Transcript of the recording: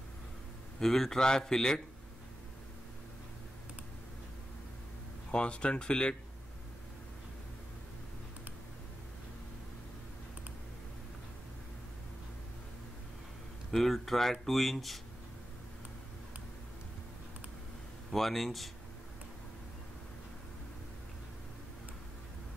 We will try fillet, constant fillet. We will try 2 inch, 1 inch.